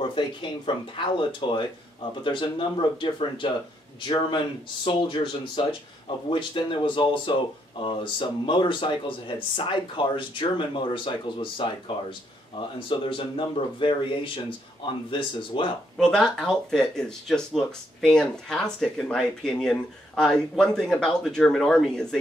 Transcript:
Or if they came from Palitoy, but there's a number of different German soldiers and such, of which then there was also some motorcycles that had sidecars, German motorcycles with sidecars. And so there's a number of variations on this as well. Well, that outfit is just looks fantastic in my opinion. One thing about the German army is they